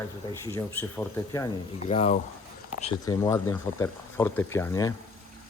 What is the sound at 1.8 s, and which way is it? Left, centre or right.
Speech, centre.